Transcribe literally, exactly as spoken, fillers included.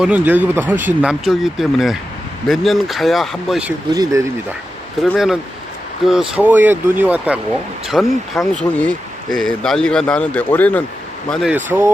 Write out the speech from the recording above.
는 여기보다 훨씬 남쪽이기 때문에 몇 년 가야 한 번씩 눈이 내립니다. 그러면은 그 서호에 눈이 왔다고 전 방송이 예, 난리가 나는데, 올해는 만약에 서호